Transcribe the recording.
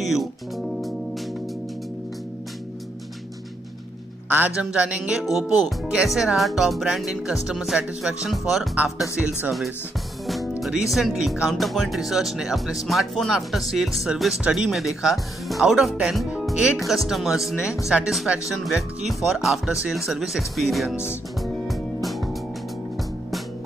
You. आज हम जानेंगे ओप्पो कैसे रहा top brand in customer satisfaction for after sale service. Recently Counterpoint Research ने अपने smartphone after sales service study में देखा, out of 10, 8 customers ने सेटिस्फैक्शन व्यक्त की for after sale service experience.